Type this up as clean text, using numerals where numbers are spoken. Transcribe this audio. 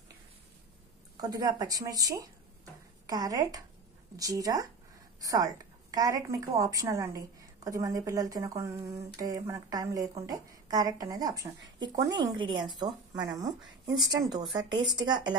కొద్దిగా పచ్చిమిర్చి, క్యారెట్, జీరా, salt. Carrot మీకు ఆప్షనల్ అండి, కొద్దిమంది పిల్లలు తినకుంటే మనకు టైం లేకుంటే క్యారెట్ అనేది ఆప్షనల్. ఈ కొన్ని ఇంగ్రీడియంట్స్తో మనము ఇన్స్టంట్ దోశ టేస్టీగా ఎలా